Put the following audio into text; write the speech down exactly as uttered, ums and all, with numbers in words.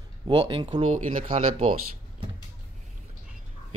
What include in the cardboard box?